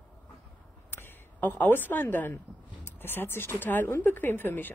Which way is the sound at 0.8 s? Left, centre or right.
Left.